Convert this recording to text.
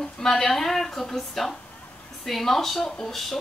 Ma dernière proposition, c'est Manchot au chaud.